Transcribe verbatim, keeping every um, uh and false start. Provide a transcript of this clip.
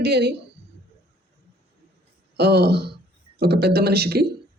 అని ఆ, ఒక పెద్ద మనిషికి.